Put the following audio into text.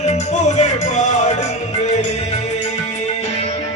புகழ் பாடுங்களே.